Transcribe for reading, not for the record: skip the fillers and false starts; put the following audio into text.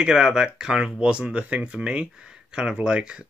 Figured out that kind of wasn't the thing for me. Kind of like